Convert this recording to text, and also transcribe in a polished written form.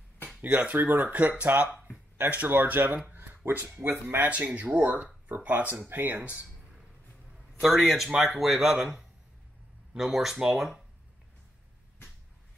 You got a 3-burner cooktop, extra large oven, which with matching drawer for pots and pans. 30-inch microwave oven, no more small one.